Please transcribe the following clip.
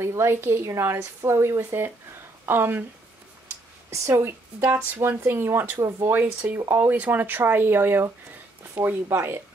Like it, you're not as flowy with it. So that's one thing you want to avoid, so you always want to try a yo-yo before you buy it.